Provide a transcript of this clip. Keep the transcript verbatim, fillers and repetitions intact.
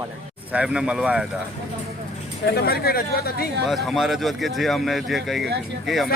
સાહેબને મળવા આવ્યા હતા. તમારી કઈ રજૂઆત હતી? બસ, અમારે રજૂઆત કે જે અમને જે કંઈ કે અમે.